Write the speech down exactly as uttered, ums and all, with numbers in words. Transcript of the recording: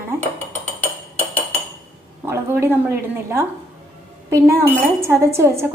മുളക് പൊടി നമ്മൾ ഇടുന്നില്ല. പിന്നെ നമ്മൾ ചതച്ച് വെച്ച.